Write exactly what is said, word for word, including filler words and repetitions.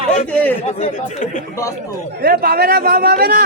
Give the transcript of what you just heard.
এ পাবে না, পাবে না।